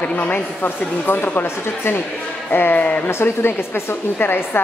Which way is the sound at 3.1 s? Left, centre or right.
Left.